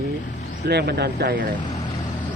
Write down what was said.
แรงบันดาลใจอะไร?